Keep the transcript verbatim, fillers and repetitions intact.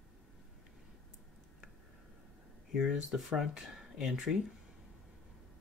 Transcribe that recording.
Here is the front entry.